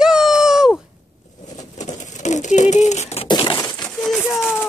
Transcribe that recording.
Go! Did it go?